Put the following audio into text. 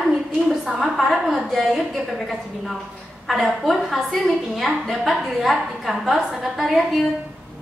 Meeting bersama para pengerja Youth GPPK Cibinong. Adapun hasil meetingnya dapat dilihat di kantor Sekretariat Youth.